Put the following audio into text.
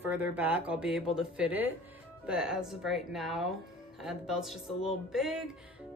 Further back, I'll be able to fit it. But as of right now, the belt's just a little big.